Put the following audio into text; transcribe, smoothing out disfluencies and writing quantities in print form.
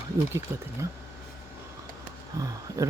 여기 있거든요.